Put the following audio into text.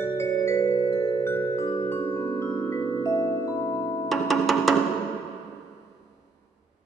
(no speech)